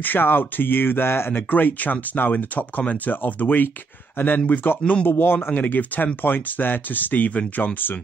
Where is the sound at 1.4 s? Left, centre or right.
Left.